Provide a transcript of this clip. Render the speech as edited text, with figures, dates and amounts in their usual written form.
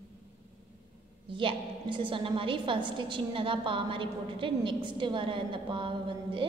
ய. மிஸ்ஸு சொன்ன மாதிரி ஃபஸ்ட்டு சின்னதாக பா மாதிரி போட்டுட்டு நெக்ஸ்ட்டு வர அந்த பாவை வந்து.